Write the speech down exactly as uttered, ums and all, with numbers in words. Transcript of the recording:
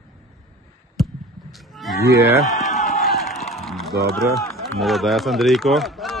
Є. Добре. Молодець, Андрійко.